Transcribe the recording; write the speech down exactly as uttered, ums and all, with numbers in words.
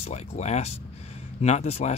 Like last, not this last.